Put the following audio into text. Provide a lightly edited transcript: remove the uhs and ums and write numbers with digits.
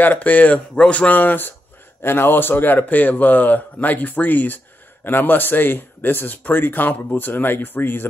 Got a pair of Roshe Runs, and I also got a pair of Nike Frees. And I must say, this is pretty comparable to the Nike Frees.